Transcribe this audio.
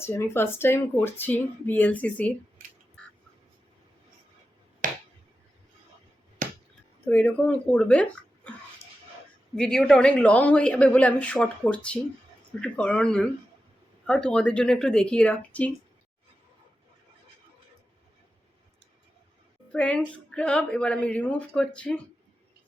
আমি first time করছি VLCC। তো এরকম করবে। ভিডিওটা অনেক লং হয়ে যাবে বলে আমি শর্ট করছি, একটু করার নেই, আর তোমাদের জন্য একটু দেখিয়ে রাখছি। ফ্রেন্ডস, স্ক্রাব এবার আমি রিমুভ করছি।